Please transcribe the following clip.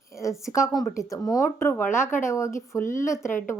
ಸಿಕ್ಕಾಕೊಂಡ್ಬಿಟ್ಟಿತ್ತು. Motor ಒಳಗಡೆ ಹೋಗಿ full thread.